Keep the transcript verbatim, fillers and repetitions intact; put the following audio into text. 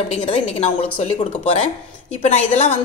அப்படிங்கிறத இன்றைக்கி நான் உங்களுக்கு சொல்லிக் கொடுக்க போகிறேன். இப்போ நான் இதெல்லாம் வந்து